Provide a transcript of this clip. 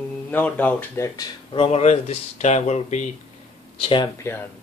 No doubt that Roman Reigns this time will be champion.